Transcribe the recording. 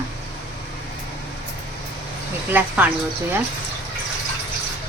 एक ग्लास पाणी ओतूया.